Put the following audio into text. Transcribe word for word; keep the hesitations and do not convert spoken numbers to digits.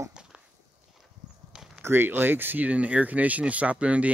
Great Lakes, heating and air conditioning, South Indiana.